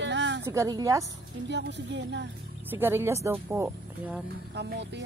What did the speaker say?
Sigarilyas? Hindi ako si Jenna. Sigarilyas daw po. Ayan. Kamote.